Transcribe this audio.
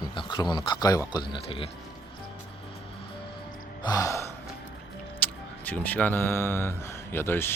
그러면 가까이 왔거든요, 되게. 지금 시간은 8시.